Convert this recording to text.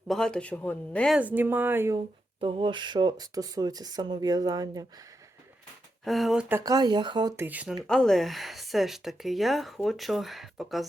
Багато чого не знімаю, того, що стосується самов'язання. От така я хаотична. Але все ж таки я хочу показати.